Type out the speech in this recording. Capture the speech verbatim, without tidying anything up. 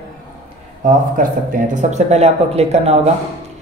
Of कर सकते हैं। तो सबसे पहले आपको क्लिक करना होगा।